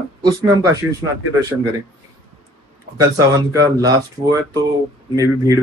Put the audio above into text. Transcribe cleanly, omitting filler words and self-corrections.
उसमें हम काशी विश्वनाथ के दर्शन करें। कल सावन का लास्ट वो है तो मे बी भीड़।